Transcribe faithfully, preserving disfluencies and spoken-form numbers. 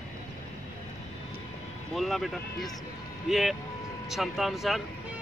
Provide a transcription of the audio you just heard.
बोलना बेटा। यस। ये क्षमता अनुसार।